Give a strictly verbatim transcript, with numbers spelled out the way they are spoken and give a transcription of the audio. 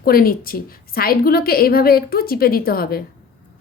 করে নিচ্ছি। সাইডগুলোকে এইভাবে একটু চিপে দিতে হবে।